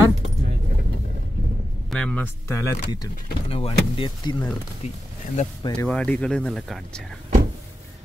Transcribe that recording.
നമ്മൾ സ്ഥലം എത്തിയിട്ടുണ്ട്. അങ്ങനെ വണ്ടി എത്തി നിർത്തി. എന്താ പരിപാടികൾ എന്നുള്ള കാണിച്ചു തരാം.